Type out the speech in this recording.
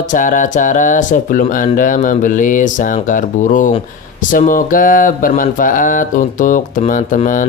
Cara-cara sebelum Anda membeli sangkar burung. Semoga bermanfaat untuk teman-teman.